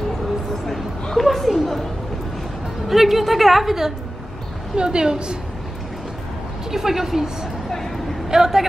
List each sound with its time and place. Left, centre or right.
1.1 s chatter: centre
1.6 s a sound: centre
2.9 s a woman's voice: centre
4.7 s a woman's voice: right
6.7 s a woman's voice: centre
8.3 s a woman's voice: centre